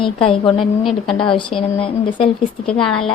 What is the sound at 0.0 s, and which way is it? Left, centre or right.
Speech, centre.